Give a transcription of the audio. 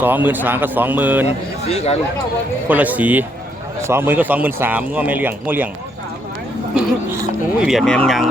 23,000กับ20,000 สีกัน คนละสี20,000กับ23,000ง้อแม่เลี้ยงง้อเลี้ยง โอ้ยเบียดแม่มงยาง